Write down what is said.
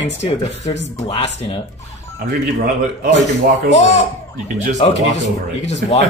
Too. They're just blasting it. I'm just going to keep running. Oh, you can walk over it. You can just walk over it. You can just walk